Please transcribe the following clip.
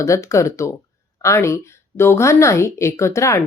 मदत करतो आणि दोघांनाही एकत्र आणतो.